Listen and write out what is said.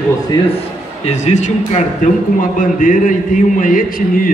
Vocês, existe um cartão com uma bandeira e tem uma etnia.